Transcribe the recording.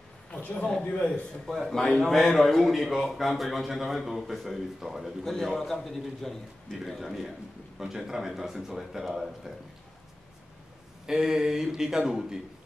No, ce ne sono diversi. Ma il vero e unico campo di concentramento fu questo di Vittoria. Quelli erano campi di prigionia. Di prigionia, concentramento nel senso letterale del termine. E i caduti.